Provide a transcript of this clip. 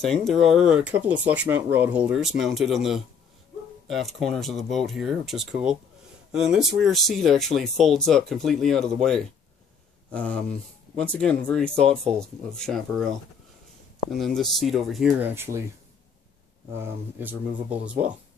There are a couple of flush mount rod holders mounted on the aft corners of the boat here, which is cool. And then this rear seat actually folds up completely out of the way. Once again, very thoughtful of Chaparral. And then this seat over here actually is removable as well.